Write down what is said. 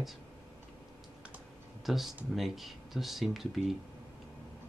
It does seem to be.